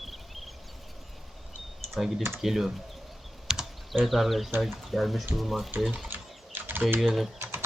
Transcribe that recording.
Ben gidip geliyorum. Evet arkadaşlar, gelmiş bulunmaktayız. Şöyle girelim.